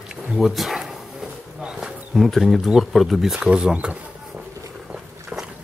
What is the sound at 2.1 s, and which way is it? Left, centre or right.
Speech, centre.